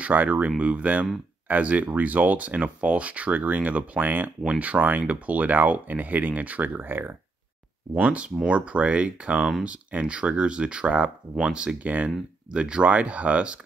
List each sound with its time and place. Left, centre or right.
0.0 s speech: right
7.9 s speech: right
11.8 s speech: right
12.4 s speech: centre